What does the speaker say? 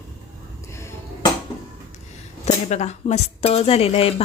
तर हे बघा मस्त झालेलं आहे.